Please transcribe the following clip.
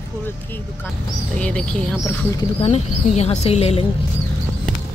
फूल की दुकान। तो ये देखिए यहाँ पर फूल की दुकान है, यहाँ से ही ले लेंगे।